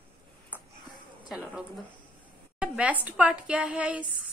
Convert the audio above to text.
चलो रोक दो। बेस्ट पार्ट क्या है इस